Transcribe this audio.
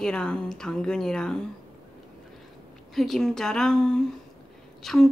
이랑 당근이랑 흑임자랑.